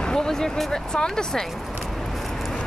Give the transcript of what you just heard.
What was your favorite song to sing?